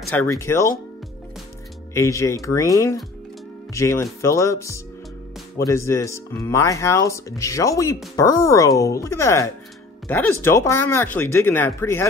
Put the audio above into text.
Tyreek Hill, AJ Green, Jaelan Phillips. What is this? My House, Joey Burrow. Look at that. That is dope. I'm actually digging that pretty heavy.